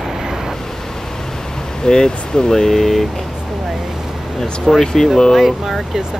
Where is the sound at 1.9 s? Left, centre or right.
Left.